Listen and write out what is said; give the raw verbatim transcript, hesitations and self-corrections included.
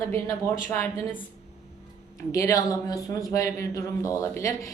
Birine borç verdiniz, geri alamıyorsunuz. Böyle bir durum da olabilir.